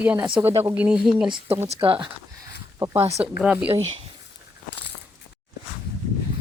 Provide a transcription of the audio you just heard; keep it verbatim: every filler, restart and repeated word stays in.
Yana, sugad ako ginihingal sa tungod sa papaso. Grabe oy.